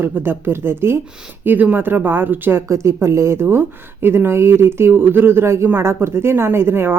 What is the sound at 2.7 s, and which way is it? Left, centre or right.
Speech, right.